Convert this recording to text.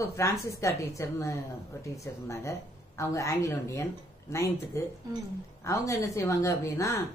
Francesca டீச்சர்னு ஒரு teacher இருந்தாங்க. அவங்க ஆங்கிலோ இண்டியன், 9th. அவங்க என்ன செய்வாங்க அப்படின்னா,